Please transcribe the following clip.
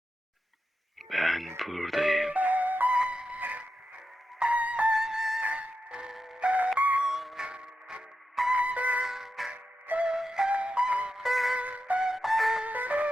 Ben buradayım.